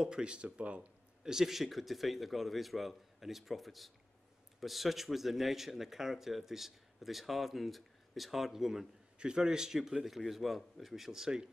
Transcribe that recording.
Priests of Baal, as if she could defeat the God of Israel and his prophets. But such was the nature and the character of this hardened woman. She was very astute politically as well, as we shall see.